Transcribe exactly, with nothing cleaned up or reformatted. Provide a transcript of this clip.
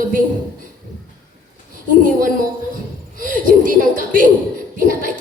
Gabing iniwan mo ako. Yun din ang gabing pinatay.